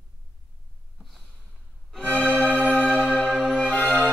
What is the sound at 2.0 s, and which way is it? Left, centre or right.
Music, right.